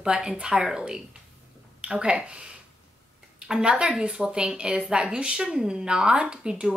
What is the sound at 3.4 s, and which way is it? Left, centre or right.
Speech, right.